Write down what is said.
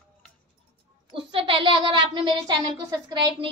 उससे पहले अगर आपने मेरे चैनल को सब्सक्राइब नहीं